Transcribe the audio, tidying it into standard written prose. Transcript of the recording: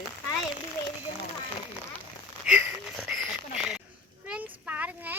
மழை எப்படி பெய்யுதுன்னு பாருங்க. ஃப்ரெண்ட்ஸ் பாருங்க.